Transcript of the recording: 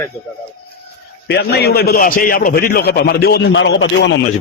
Pack નહીં, એવડો બધો આ છે ઈ આપણો ભરી જ લો કપા. મારે દેવો જ નથી, મારો કપા દેવાનો જ નથી.